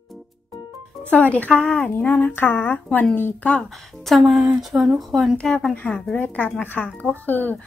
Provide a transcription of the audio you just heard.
สวัสดีค่ะนีน่านะคะ วันนี้ก็จะมาชวนทุกคนแก้ปัญหาไปด้วยกันนะคะ ก็คือ